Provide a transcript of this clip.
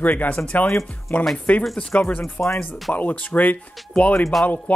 Great, guys. I'm telling you, one of my favorite discoveries and finds. The bottle looks great. Quality bottle,